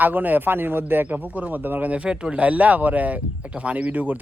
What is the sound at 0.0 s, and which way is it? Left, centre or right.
A man's voice, right.